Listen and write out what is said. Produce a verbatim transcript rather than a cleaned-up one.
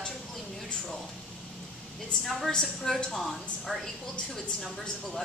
Electrically neutral. Its numbers of protons are equal to its numbers of electrons.